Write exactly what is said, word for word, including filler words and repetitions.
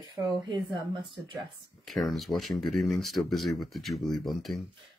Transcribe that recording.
For his uh, mustard dress. Karen is watching. Good evening. Still busy with the Jubilee bunting.